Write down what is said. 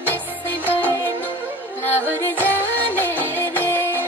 लाहौर जाने।